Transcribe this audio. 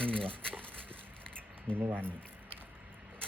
ไม่มีว่ะ มีเมื่อวานนี้